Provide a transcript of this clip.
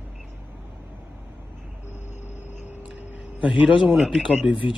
Now he doesn't want to pick up the video.